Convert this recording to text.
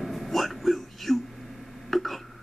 What will you become?